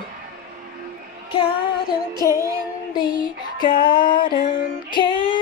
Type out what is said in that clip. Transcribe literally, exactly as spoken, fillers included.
Cotton candy, cotton candy.